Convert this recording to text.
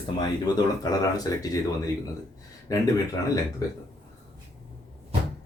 20ഓളം കളറാണ് സെലക്ട് ചെയ്ത് വന്നിരിക്കുന്നത്. 2 മീറ്ററാണ് ലെങ്ത് വരുന്നത്.